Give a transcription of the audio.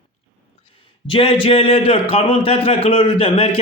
CCl4 karbon tetraklorürde.